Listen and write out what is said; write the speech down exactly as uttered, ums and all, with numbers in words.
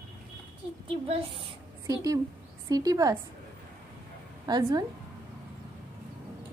City bus. City city bus. अजून?